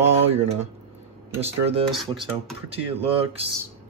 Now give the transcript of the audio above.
You're gonna stir this. Looks how pretty it looks.